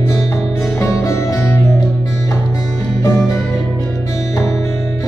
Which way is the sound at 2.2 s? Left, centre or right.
Left.